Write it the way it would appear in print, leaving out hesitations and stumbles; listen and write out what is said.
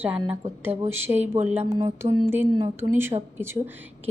রান্না করতে হবে। সেই বললাম নতুন দিন নতুনই সব কিছু।